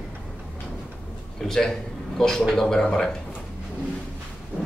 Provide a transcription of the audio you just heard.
Kyllä se Kossu oli ton verran parempi.